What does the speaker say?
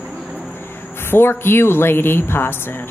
Fork you, lady, Pa said.